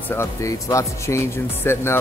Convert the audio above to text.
Of updates, lots of changing, setting up.